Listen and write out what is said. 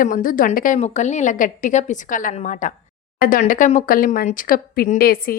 ముందు దొండకాయ ముక్కల్ని ఇలా గట్టిగా పిసకాలన్నమాట. ఆ దొండకాయ ముక్కల్ని మంచిగా పిండేసి.